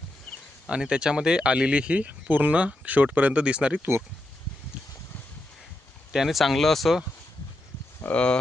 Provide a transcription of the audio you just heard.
आणि त्याच्यामध्ये आलेली ही पूर्ण शेवटपर्यंत दिसणारी तूर. त्याने चांगलं असं.